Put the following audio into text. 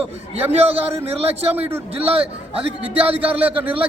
MEO గారి నిర్లక్ష్యం, ఇటు జిల్లా విద్యాధికారుల యొక్క నిర్లక్ష్యం.